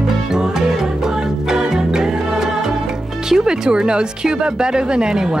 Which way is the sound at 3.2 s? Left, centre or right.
Right.